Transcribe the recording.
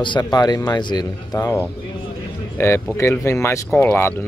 Eu separei mais ele, tá, ó. É porque ele vem mais colado, né?